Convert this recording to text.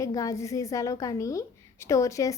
గాజు సీసాలో కానీ స్టోర్.